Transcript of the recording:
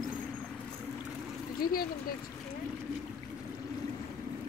Did you hear them dig here?